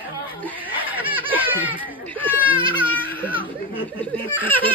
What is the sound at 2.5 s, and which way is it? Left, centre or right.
Speech, centre.